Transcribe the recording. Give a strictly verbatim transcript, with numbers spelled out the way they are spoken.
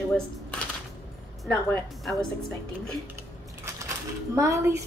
It was not what I was expecting. My least